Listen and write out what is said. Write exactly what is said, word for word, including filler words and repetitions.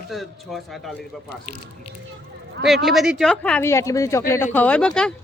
છ સાત આલી પાસે મૂકી. તો એટલી બધી ચોક આવી, આટલી બધી ચોકલેટો ખવાય બકા?